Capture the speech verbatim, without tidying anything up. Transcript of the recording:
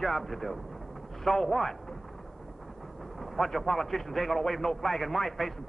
Job to do. So what? A bunch of politicians ain't gonna wave no flag in my face and